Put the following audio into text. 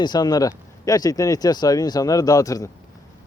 İnsanlara, gerçekten ihtiyaç sahibi insanlara dağıtırdın.